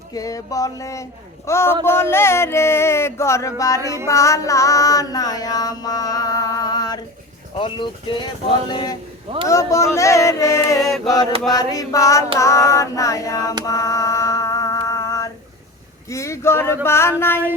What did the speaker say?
কে বলে ও বলে রে গরবারি বালা নাই আমার। অলুকে বলে ও বলে রে গরবারি বালা নাই আমার। কি গর বানাই।